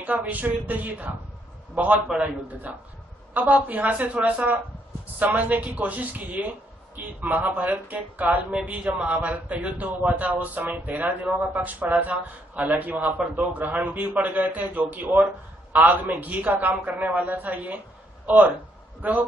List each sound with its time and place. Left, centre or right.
0.0 s a man's voice: right
2.2 s a man's voice: right